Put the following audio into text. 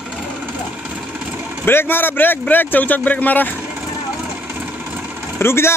Break मारा, break break, चौचक break मारा, रुक जा।